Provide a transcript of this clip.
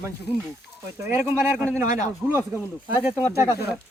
মানুষ শুনবো। ওই তো এরকম মানে আর কোনোদিন হয় না। ভুল আছে কেমন? আচ্ছা, তোমার টাকা ধরো।